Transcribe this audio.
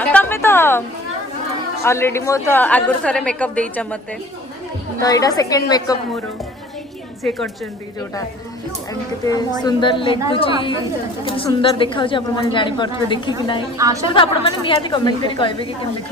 ତମେ ତ ଅଲରେଡି ମୋ ତ ଆଗରୁ ଥରେ ମେକଅପ୍ ଦେଇଛ ମତେ, ତ ଏଇଟା ସେକେଣ୍ଡ ମେକଅପ୍ ମୋର ସେ କରିଛନ୍ତି ଯୋଉଟା। ଆଣ୍ଡ କେତେ ସୁନ୍ଦର ଲାଗୁଛି, କେତେ ସୁନ୍ଦର ଦେଖାଯାଉଛି, ଆପଣମାନେ ଜାଣିପାରୁଥିବେ ଦେଖିକି ନାହିଁ। ତ ଆପଣମାନେ ନିହାତି କମେଣ୍ଟ କରି କହିବେ କି କେମିତି।